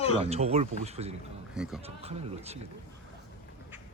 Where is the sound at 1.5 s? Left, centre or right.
Centre.